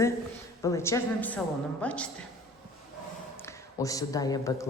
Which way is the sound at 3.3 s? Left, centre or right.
Centre.